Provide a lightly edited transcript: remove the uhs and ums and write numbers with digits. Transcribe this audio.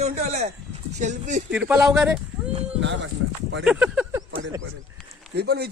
ठेवलाय सेल्फी. तिरपा लाव का रे? नाही बसणार, पडेल पडेल पडेल. मी पण.